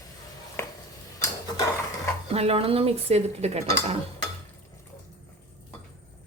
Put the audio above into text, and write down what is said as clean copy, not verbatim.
നല്ലോണം ഒന്ന് മിക്സ് ചെയ്തിട്ടെടുക്കട്ടെ കേട്ടോ.